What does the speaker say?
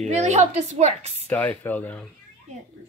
Really hope this works. Die fell down. Yeah.